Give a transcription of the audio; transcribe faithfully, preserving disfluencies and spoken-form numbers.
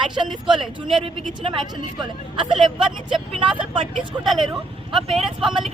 Action తీసుకోలే. Junior వీపీకి ఇచ్చినాం, action తీసుకోలే. అసలు ఎవరిని చెప్పినా అసలు పట్టించుకుంటలేరు. మా పేరెంట్స్ మమ్మల్ని.